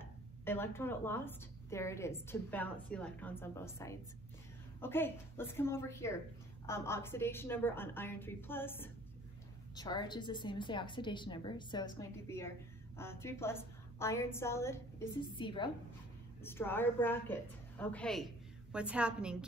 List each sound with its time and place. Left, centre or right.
0.0 s a woman's voice: centre